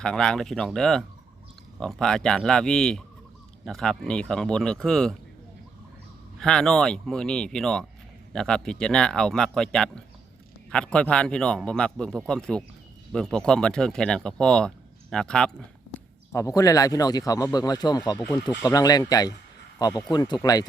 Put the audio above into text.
ข้างล่างเลยพี่น้องเด้อ ของพระอาจารย์ลาวี นะครับ นี่ข้างบนก็คือ ฮานอยมื้อนี้พี่น้องนะครับ พิจารณาเอามักค่อยจัด ขัดค่อยผ่านพี่น้องบ่มักเบิ่งเพื่อความสุขเบิ่งเพื่อความบันเทิงแค่นั้นก็พอนะครับ ขอบพระคุณหลายๆพี่น้องที่เข้ามาเบิ่งมาชม ขอบพระคุณทุกกำลังแรงใจ ขอบพระคุณทุกไลค์